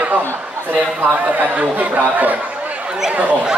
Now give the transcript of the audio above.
ต้องแสดงความกตัญญูให้ปรากฏ พระองค์